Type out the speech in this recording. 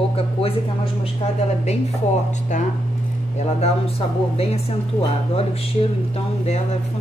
Pouca coisa que a noz moscada ela é bem forte, tá? Ela dá um sabor bem acentuado. Olha o cheiro então dela, é